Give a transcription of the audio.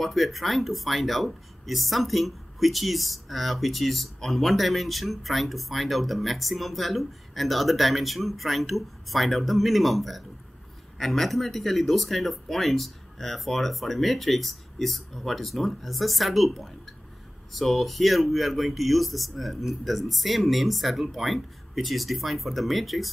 What we are trying to find out is something which is on one dimension trying to find out the maximum value, and the other dimension trying to find out the minimum value. And mathematically, those kind of points for a matrix is what is known as a saddlepoint. So here we are going to use this the same name, saddle point, which is defined for the matrix.